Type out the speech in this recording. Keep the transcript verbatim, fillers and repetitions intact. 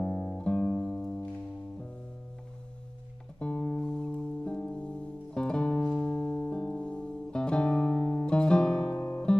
(no speech)